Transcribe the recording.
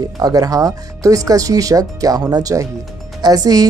अगर हाँ, तो इसका शीर्षक क्या होना चाहिए? ऐसी ही।